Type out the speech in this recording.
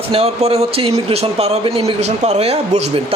নেওয়ার পরে হচ্ছে ইমিগ্রেশন পার হবেন, ইমিগ্রেশন পার হয়ে বসবেন।